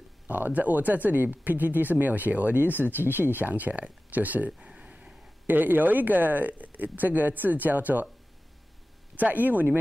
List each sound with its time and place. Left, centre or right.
0.3 s speech: right
4.5 s a sound: centre
5.5 s speech: right
9.1 s speech: right